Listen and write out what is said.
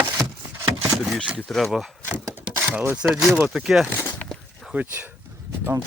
Трішки треба. Але це діло таке, хоч там.